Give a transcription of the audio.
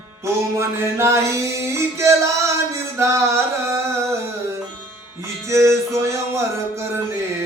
तो म्हणे नाही केला निर्धार, हिचे स्वयंवर करणे.